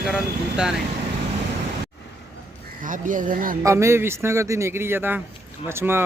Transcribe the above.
કરવાનું ભૂલતા નહીં. હા, બે જણા. અમે વિસનગરથી નીકળી જતા વચમાં.